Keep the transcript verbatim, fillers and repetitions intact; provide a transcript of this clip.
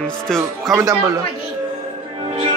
To comment down below.